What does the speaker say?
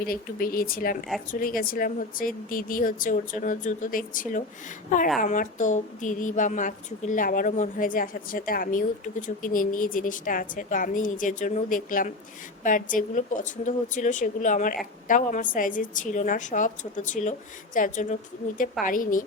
একটু বেরিয়েছিলাম। অ্যাকচুয়ালি গেছিলাম হচ্ছে দিদি হচ্ছে ওর জন্য জুতো দেখছিল, আর আমার তো দিদি বা মা কিছু কিনলে আমারও মনে হয় যে সাথে সাথে আমিও একটু কিছু কিনে নিয়ে জিনিসটা আছে, তো আমি নিজের জন্যও দেখলাম। বাট যেগুলো পছন্দ হচ্ছিলো সেগুলো আমার একটাও আমার সাইজের ছিল না, সব ছোট ছিল, যার জন্য নিতে পারিনি।